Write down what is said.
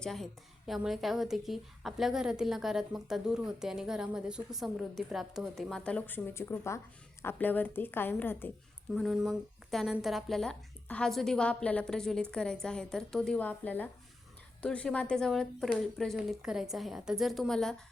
आहेत. यामुळे काय होते की आपल्या घरातील नकारात्मकता दूर होते आणि घरामध्ये सुखसमृद्धी प्राप्त होते. माता लक्ष्मीची कृपा आपल्यावरती कायम राहते. म्हणून मग त्यानंतर आपल्याला हा जो दिवा आपल्याला प्रज्वलित करायचा आहे, तर तो दिवा आपल्याला तुळशी मातेजवळ प्रज्वलित करायचा आहे. आता जर तुम्हाला